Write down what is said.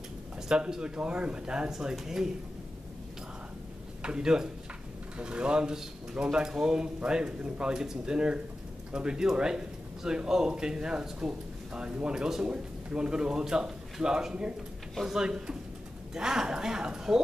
I step into the car and my dad's like, hey, what are you doing? I was like, oh, we're going back home, right? We're gonna probably get some dinner. No big deal, right? He's like, oh, okay, yeah, that's cool. You wanna go somewhere? You wanna go to a hotel 2 hours from here? I was like, Dad, I have